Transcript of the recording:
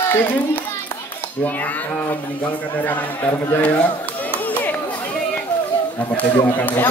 7, dua angka meninggalkan dari anak Darmajaya. Nomor 7 akan.